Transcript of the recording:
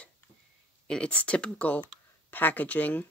In its typical packaging.